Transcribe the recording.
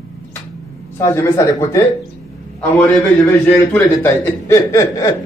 Ça, je mets ça de côté. À mon réveil, je vais gérer tous les détails.